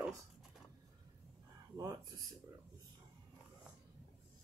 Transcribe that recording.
Lots of cereals.